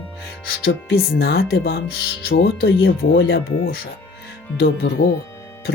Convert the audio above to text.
щоб пізнати вам, що то є воля Божа, добро,